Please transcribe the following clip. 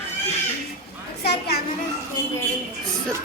ఒకసారి కెమెరా.